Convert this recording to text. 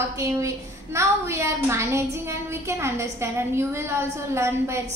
Talking, now we are managing and we can understand, and you will also learn by.